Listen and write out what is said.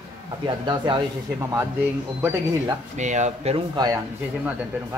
අපි අද දවසේ ආවේ විශේෂයෙන්ම මාධ්‍යයෙන් ඔබට ගිහිල්ලා මේ පෙරුම් කායන් විශේෂයෙන්ම දැන් පෙරුම්.